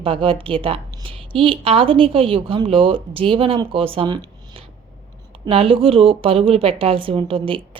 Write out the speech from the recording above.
భగవద్గీత. ఈ ఆధునిక యుగంలో జీవనం కోసం నలుగురు పరుగులు పెట్టాల్సి ఉంటుంది.